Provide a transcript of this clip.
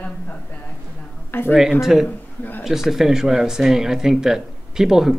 Them cut back, you know. I think Right, and to Go ahead. just to finish what I was saying, I think that people who